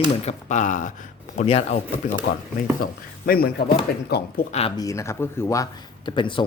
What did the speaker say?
เหมือนกับขออนุญาตเอาแป๊บนึงเอาก่อนไม่ส่ง ไม่เหมือนกับว่าเป็นกล่องพวก RB นะครับ ก็คือว่าจะเป็นทรง